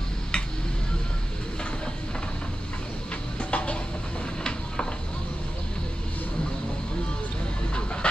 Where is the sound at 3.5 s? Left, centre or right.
Left.